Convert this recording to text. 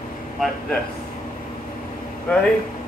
Like this. Ready?